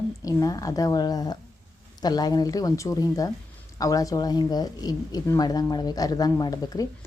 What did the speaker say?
ಇನ್ನು ಅದ ಒಳ ಕಲ್ಲಾಗೇನಿಲ್ಲ ರೀ, ಒಂಚೂರು ಹಿಂಗೆ ಅವಳ ಚವಳ ಹಿಂಗೆ ಇದನ್ನ ಮಾಡ್ದಂಗೆ ಮಾಡ್ಬೇಕು, ಅರ್ದಂಗೆ ಮಾಡ್ಬೇಕು ರೀ.